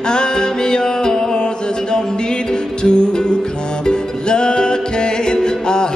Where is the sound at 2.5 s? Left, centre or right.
Left.